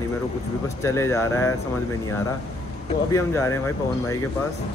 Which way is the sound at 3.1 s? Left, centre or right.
Centre.